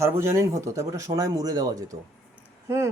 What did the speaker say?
সার্বজনীন হতো, তবে ওটা সোনায় মুড়ে দেওয়া যেত।